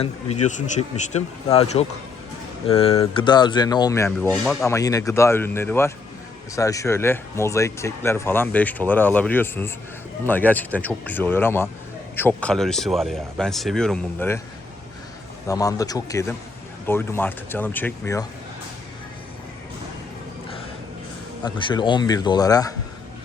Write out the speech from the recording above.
Videosunu çekmiştim. Daha çok gıda üzerine olmayan bir Walmart ama yine gıda ürünleri var. Mesela şöyle mozaik kekler falan 5 dolara alabiliyorsunuz. Bunlar gerçekten çok güzel oluyor ama çok kalorisi var ya. Ben seviyorum bunları. Zamanında çok yedim. Doydum artık, canım çekmiyor. Bakın şöyle 11 dolara.